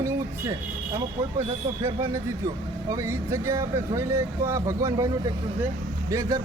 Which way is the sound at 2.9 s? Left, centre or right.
Centre.